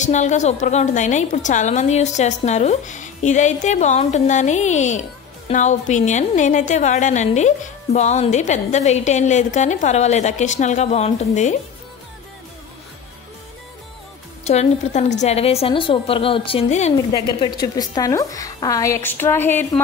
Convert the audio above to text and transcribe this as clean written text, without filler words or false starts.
అకేషనల్గా సూపర్గా ఉంటుంది. అయినా ఇప్పుడు చాలామంది యూస్ చేస్తున్నారు. ఇదైతే బాగుంటుందని నా ఒపీనియన్. నేనైతే వాడానండి, బాగుంది. పెద్ద వెయిట్ ఏం లేదు కానీ పర్వాలేదు, అకేషనల్గా బాగుంటుంది. చూడండి, ఇప్పుడు తనకి జడ వేసాను, సూపర్గా వచ్చింది. నేను మీకు దగ్గర పెట్టి చూపిస్తాను. ఆ ఎక్స్ట్రా హెయిర్.